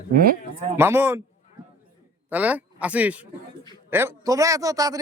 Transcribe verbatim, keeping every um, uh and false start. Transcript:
হুম মামুন, তাহলে আসিস। এ তোমরা এত তাড়াতাড়ি।